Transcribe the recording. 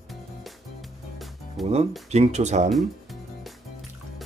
이거는 빙초산.